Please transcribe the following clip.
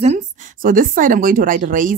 So this side I'm going to write raisins.